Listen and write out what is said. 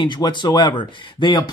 Whatsoever. They